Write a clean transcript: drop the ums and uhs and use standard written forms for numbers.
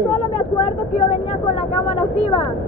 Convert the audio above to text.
Solo me acuerdo que yo venía con la cámara así, va.